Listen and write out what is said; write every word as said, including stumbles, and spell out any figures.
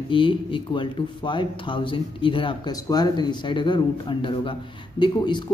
A equal to five thousand, इधर आपका square है तो इस साइड अगर रूट अंडर होगा। देखो इसको।